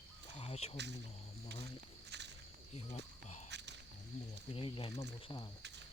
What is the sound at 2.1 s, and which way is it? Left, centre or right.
Snake, right.